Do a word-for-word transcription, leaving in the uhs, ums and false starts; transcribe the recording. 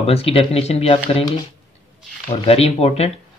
Robins की definition भी आप करेंगे और वेरी इंपॉर्टेंट।